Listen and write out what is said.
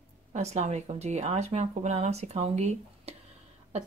अस्सलाम वालेकुम जी। आज मैं आपको बनाना सिखाऊंगी।